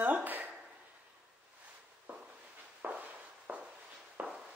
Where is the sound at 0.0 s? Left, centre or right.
Right.